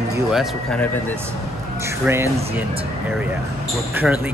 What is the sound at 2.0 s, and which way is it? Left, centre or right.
Speech, centre.